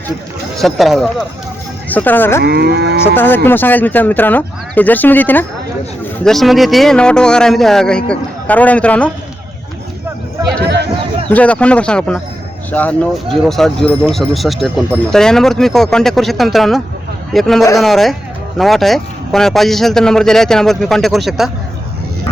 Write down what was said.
70,000. 70,000 का? 70,000 किंमत सांगायची मित्रांनो. हे जर्सीमध्ये येते ना? जर्सीमध्ये येते. नवाट वगैरे आहे कारवड आहे मित्रांनो. तुमचा एकदा फोन नंबर सांगा पुन्हा. 9607026749. तर या नंबर तुम्ही कॉन्टॅक्ट करू शकता मित्रांनो. एक नंबर जनावर आहे, नवाट आहे. कोणाला पाहिजे असेल तर नंबर दिला आहे, त्या नंबर तुम्ही कॉन्टॅक्ट करू शकता.